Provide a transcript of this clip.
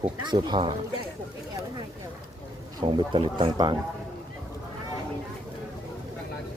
พวกเสื้อผ้า ของเบ็ดเตล็ดต่างๆ